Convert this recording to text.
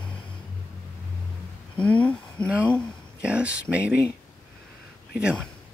No? Yes? Maybe? What are you doing?